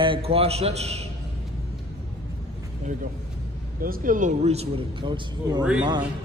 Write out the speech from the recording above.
And quad stretch. There you go. Let's get a little reach with it, Coach. If you don't mind.